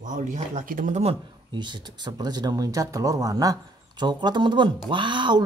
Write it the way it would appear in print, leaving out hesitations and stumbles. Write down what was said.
Wow, lihat lagi teman-teman. Sepertinya sedang mengincar telur warna coklat teman-teman. Wow,